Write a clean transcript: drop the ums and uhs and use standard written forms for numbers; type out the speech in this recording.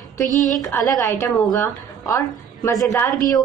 तो ये एक अलग आइटम होगा और मज़ेदार भी होगा।